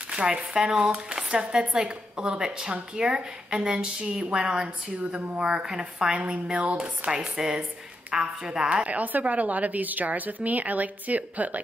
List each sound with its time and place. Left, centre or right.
0.1 s a sound: right
0.6 s speech: centre
4.1 s a woman's voice: right
4.4 s speech: right
6.1 s speech: right
8.6 s a woman's voice: right